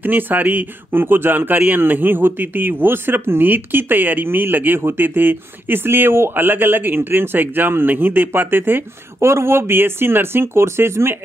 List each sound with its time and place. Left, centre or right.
0.0 s speech: right